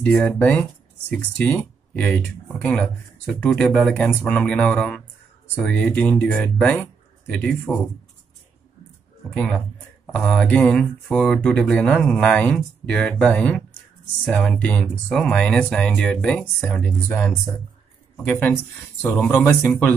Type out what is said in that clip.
Divide by 68. ஓகேங்களா? So two டேபிளால் cancel பண்ண நம்மளுக்கு என்ன வரும்? So 18 divide by 34. ஓகேங்களா? Again 4 2 table என்ன? 9 divide by 17. So minus 9 divide by 17 is answer. Okay friends, so ரொம்ப ரொம்ப சிம்பிள்.